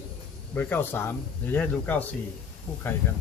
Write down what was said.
เบอร์ 93 เดี๋ยวจะให้ดู 94 คู่ไข่กัน